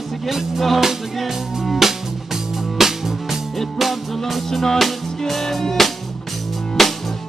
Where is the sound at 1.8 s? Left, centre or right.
Centre.